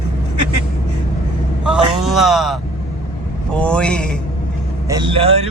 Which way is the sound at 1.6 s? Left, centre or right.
Centre.